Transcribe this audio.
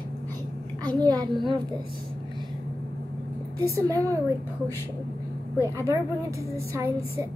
I need to add more of this. This is a memory wipe potion. Wait, I better bring it to the science.